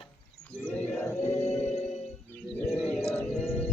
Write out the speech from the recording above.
జయ హే.